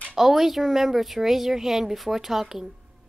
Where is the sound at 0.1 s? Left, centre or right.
Centre.